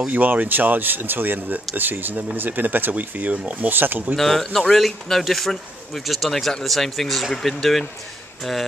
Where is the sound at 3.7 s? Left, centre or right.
Right.